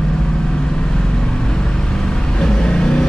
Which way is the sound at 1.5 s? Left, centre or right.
Centre.